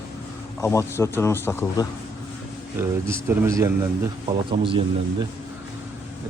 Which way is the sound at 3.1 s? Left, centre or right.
Centre.